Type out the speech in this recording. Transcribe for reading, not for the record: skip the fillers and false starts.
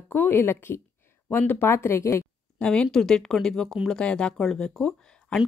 ಏಲಕ್ಕಿ. ಒಂದು ಪಾತ್ರೆಗೆ ನಾವೇನು ತುರಿದಿಟ್ಕೊಂಡಿದ್ವೋ ಕುಂಬಳಕಾಯಿ ಅದು ಹಾಕ್ಕೊಳ್ಬೇಕು.